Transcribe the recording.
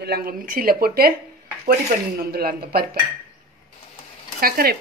நாங்கள் மிக்சியில் போட்டு பொடி பண்ணி வந்துடலாம் அந்த பருப்பை. சர்க்கரை.